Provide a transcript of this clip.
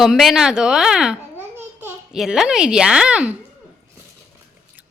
ಗೊಂಬೆನಾ ಅದು? ಎಲ್ಲನೂ ಇದೆಯಾ?